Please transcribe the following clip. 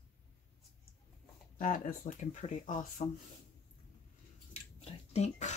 That is looking pretty awesome. But I think